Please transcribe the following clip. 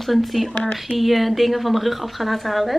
Die allergie dingen van mijn rug af ga laten halen.